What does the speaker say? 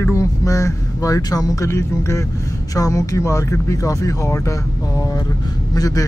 हूँ मैं वाइट शामू के लिए, क्योंकि शामू की मार्केट भी काफ़ी हॉट है और मुझे।